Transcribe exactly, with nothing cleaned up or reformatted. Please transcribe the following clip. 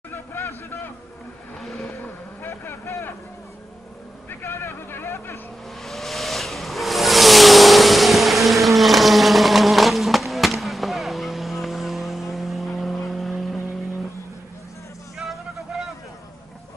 Πράσινο. Πω, πω, πω. Τι κάνει αυτό το Lotus; Για να δούμε το χρόνο του.